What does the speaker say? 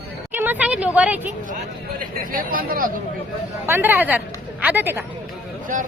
किंमत सांगितली हो गोऱ्याची? 15,000. आदत आहे का?